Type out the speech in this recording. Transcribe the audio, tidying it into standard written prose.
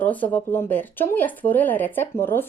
Морозиво пломбир. Чому я створила рецепт морозива?